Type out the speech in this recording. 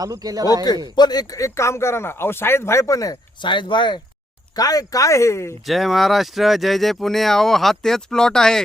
चालू केलेला आहे. पण एक एक काम करा ना, अहो शाहिद भाई पण आहे. शाहिद भाई, काय काय हे? जय महाराष्ट्र, जय जय पुणे. अहो, हा तेच प्लॉट आहे.